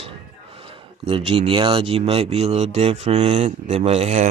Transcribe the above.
Their genealogy might be a little different. They might have